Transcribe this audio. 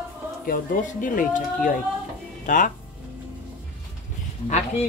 Que é o doce de leite aqui, ó, tá? Aqui.